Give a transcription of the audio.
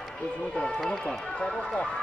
こっちのから佐野か。佐野か。